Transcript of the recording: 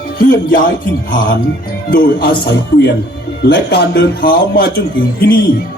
เคลื่อนย้ายถิ่นฐาน โดยอาศัยเกวียนและการเดินเท้ามาจนถึงที่นี่